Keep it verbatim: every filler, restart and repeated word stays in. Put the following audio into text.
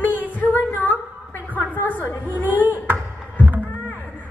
มีชื่อว่านกเป็นคนเฝ้าสวนอยู่ที่นี่ ใช่